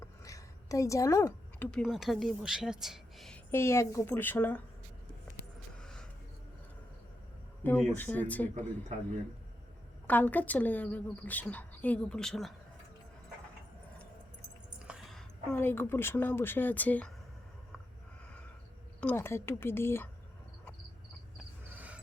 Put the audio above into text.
তাই জানো, টুপি মাথা দিয়ে বসে আছে। এই এক গোকুল সোনা বসে আছে। কদিন থাকবেন? কালকে চলে যাবে গোকুল সোনা। এই গোকুল সোনা, আমার এই গোকুল সোনা বসে আছে মাথায় টুপি দিয়ে।